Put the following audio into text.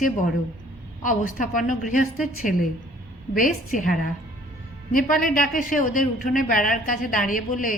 বড়, অবস্থাপন্ন গৃহস্থের ছেলে, বেশ চেহারা। নেপালের ডাকে সে ওদের উঠোনে বেড়ার কাছে দাঁড়িয়ে বললে,